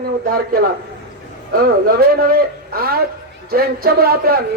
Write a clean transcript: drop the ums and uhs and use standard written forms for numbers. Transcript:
उद्धार केला. नवे नवे आज ज्यांच्यामुळे आपल्या.